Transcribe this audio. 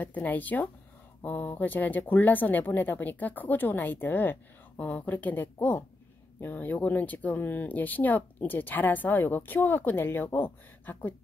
어떤 아이죠? 그래서 제가 이제 골라서 내보내다 보니까 크고 좋은 아이들 그렇게 냈고, 요거는 지금 예, 신엽 이제 자라서 요거 키워갖고 내려고 갖고.